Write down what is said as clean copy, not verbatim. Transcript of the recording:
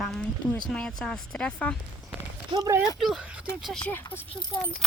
Tam, tu jest moja cała strefa. Dobra, ja tu w tym czasie posprzątałem.